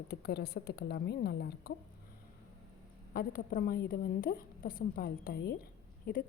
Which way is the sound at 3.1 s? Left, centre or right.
Left.